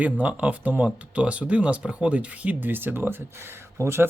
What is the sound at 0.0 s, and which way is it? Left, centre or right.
Speech, right.